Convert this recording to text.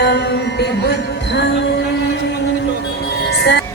Buddhaṃ.